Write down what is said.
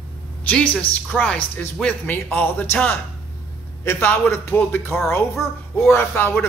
Jesus Christ is with me all the time. If I would have pulled the car over, or if I would have